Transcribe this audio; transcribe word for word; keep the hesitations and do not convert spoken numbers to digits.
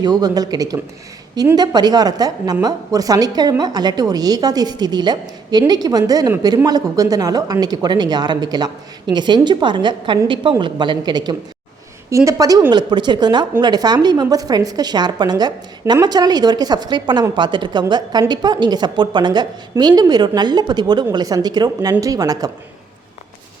யோகங்கள் கிடைக்கும். இந்த பரிகாரத்தை நம்ம ஒரு சனிக்கிழமை அல்லாட்டி ஒரு ஏகாதசி திதியில் என்னைக்கு வந்து நம்ம பெருமாளுக்கு உகந்த நாளோ அன்னைக்கு கூட நீங்கள் ஆரம்பிக்கலாம். நீங்கள் செஞ்சு பாருங்கள், கண்டிப்பாக உங்களுக்கு பலன் கிடைக்கும். இந்த பதிவு உங்களுக்கு பிடிச்சிருக்குதுன்னா உங்களுடைய ஃபேமிலி மெம்பர்ஸ், ஃப்ரெண்ட்ஸ்க்கு ஷேர் பண்ணுங்கள். நம்ம சேனலை இது வரைக்கும் சப்ஸ்கிரைப் பண்ணாமல் பார்த்துட்டு இருக்கவங்க கண்டிப்பாக நீங்கள் சப்போர்ட் பண்ணுங்கள். மீண்டும் வேறு ஒரு நல்ல பதிவோடு உங்களை சந்திக்கிறோம். நன்றி, வணக்கம்.